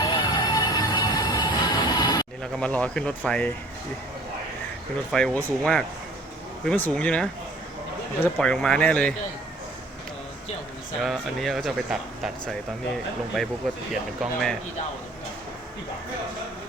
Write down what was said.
นี่เราก็มารอขึ้นรถไฟ ขึ้นรถไฟโอ้โหสูงมาก เฮ้ยมันสูงจริงนะ มันก็จะปล่อยลงมาแน่เลย เดี๋ยวอันนี้ก็จะไปตัดใส่ตอนนี้ลงไปปุ๊บก็เปลี่ยนเป็นกล้องแม่